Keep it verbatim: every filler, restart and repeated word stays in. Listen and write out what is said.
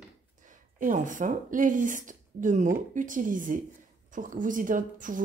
Et enfin, les listes de mots utilisés pour vous, pour vous.